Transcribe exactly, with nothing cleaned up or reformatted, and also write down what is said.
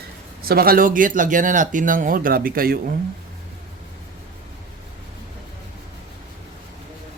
So mga kalugit, lagyan na natin ng, oh, grabe kayo, oh.